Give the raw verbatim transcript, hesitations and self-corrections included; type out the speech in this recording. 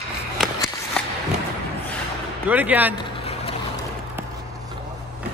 Do it again.